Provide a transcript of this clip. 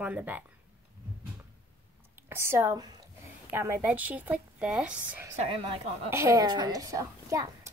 On the bed. So, yeah, my bed sheet's like this. Sorry, Mike, I don't know what you're trying to show. Yeah.